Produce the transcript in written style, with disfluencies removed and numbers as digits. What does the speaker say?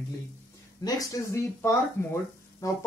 Next is the park mode. Now